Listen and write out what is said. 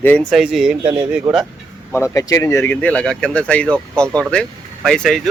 దేని సైజు ఏంటి అనేది కూడా మనం కట్ చేయడం జరిగింది. ఇలాగా కింద సైజు ఒక కొలత ఉంటుంది, పై సైజు.